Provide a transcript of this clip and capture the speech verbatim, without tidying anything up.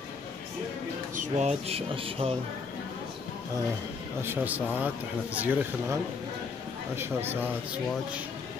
سواتش أشهر آه، أشهر ساعات، إحنا في زيورخ الآن، أشهر ساعات سواتش.